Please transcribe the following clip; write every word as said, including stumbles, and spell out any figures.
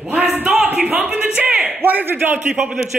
Why does the dog keep humping the chair? Why does the dog keep humping the chair?